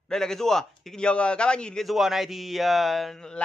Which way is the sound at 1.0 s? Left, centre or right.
Centre.